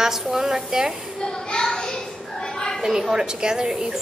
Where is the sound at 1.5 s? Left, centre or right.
Left.